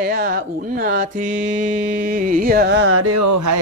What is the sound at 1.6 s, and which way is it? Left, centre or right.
Music, centre.